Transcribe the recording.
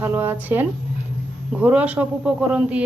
ভালো আছেন। ঘরোয়া সব উপকরণ দিয়ে।